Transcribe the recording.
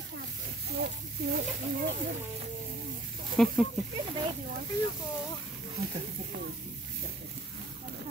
Here's a baby one. Here you go.